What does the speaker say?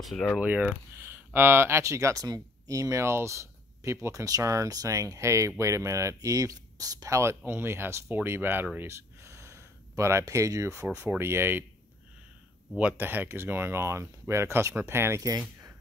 Posted earlier. Actually got some emails, people concerned saying, hey, wait a minute, Eve's pallet only has 40 batteries, but I paid you for 48. What the heck is going on? We had a customer panicking.